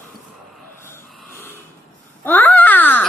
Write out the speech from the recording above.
哇！